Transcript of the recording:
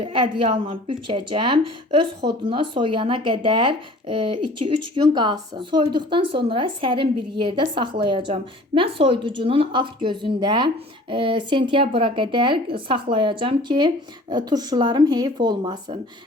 Ədyalla bükəcəm. Öz xoduna soyuyana qədər 2-3 gün qalsın. Soyduqdan sonra sərin bir yerdə saxlayacağam. Mən soyuducunun alt gözündə sentyabra qədər saxlayacağam ki, turşularım heyif olmasın.